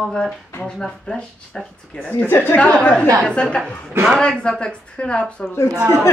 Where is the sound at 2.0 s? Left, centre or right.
Left.